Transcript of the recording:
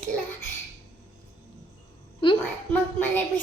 मग मला.